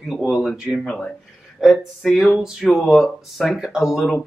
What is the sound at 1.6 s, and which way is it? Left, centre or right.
Speech, centre.